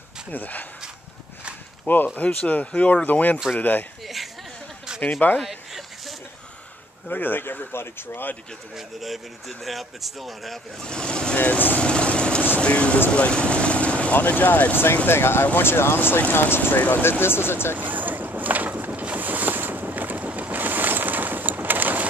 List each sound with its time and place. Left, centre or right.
0.3 s speech: left
2.1 s speech: left
4.0 s a sound: centre
5.4 s a sound: centre
7.1 s speech: left
8.7 s speech: centre
10.8 s speech: centre
11.3 s vehicle: left
13.1 s speech: centre; by 16.7 s left
16.7 s speech: left
17.7 s vehicle: right